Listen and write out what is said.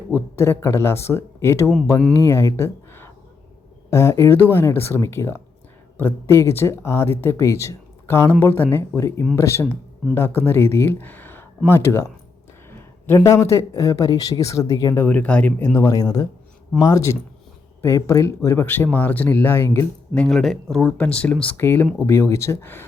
ഉത്തരക്കടലാസ് ഏറ്റവും ഭംഗിയായിട്ട് എഴുതുവാനായിട്ട് ശ്രമിക്കുക. പ്രത്യേകിച്ച് ആദ്യത്തെ പേജ് കാണുമ്പോൾ തന്നെ ഒരു ഇംപ്രഷൻ ഉണ്ടാക്കുന്ന രീതിയിൽ മാറ്റുക. രണ്ടാമത്തെ പരീക്ഷയ്ക്ക് ശ്രദ്ധിക്കേണ്ട ഒരു കാര്യം എന്ന് പറയുന്നത് മാർജിൻ. പേപ്പറിൽ ഒരുപക്ഷെ മാർജിൻ ഇല്ല എങ്കിൽ നിങ്ങളുടെ റൂൾ പെൻസിലും സ്കെയിലും ഉപയോഗിച്ച്.